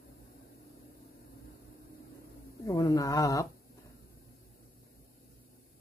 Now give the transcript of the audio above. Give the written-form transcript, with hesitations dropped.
이거는 앞.